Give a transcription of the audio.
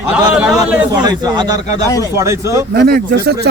आधार card दाखवून सोडायचं, आधार card दाखवून सोडायचं. नाही नाही, जसं.